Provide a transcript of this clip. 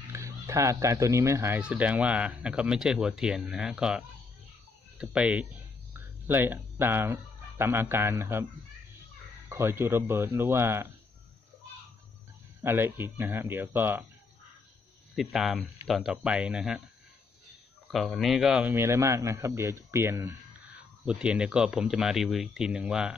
ถ้าอาการตัวนี้ไม่หายแสดงว่านะครับไม่ใช่หัวเทียนนะฮะก็ จะไป ไล่ตามอาการนะครับ คอยจุดระเบิดหรือว่า อะไรอีกนะฮะเดี๋ยวก็ ติดตามตอนต่อไปนะฮะ ก็วันนี้ก็ไม่มีอะไรมากนะครับ เดี๋ยวจะเปลี่ยน หัวเทียนเดี๋ยวก็ผมจะมารีวิวอีกทีหนึ่งว่า